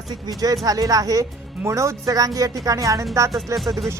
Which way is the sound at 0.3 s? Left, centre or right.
Right.